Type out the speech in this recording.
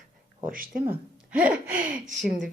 Hoş değil mi? Şimdi.